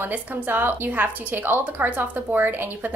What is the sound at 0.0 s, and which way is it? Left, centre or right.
A woman's voice, right.